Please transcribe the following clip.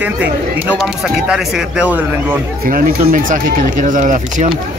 Y no vamos a quitar ese dedo del renglón. Finalmente, un mensaje que le quieras dar a la afición.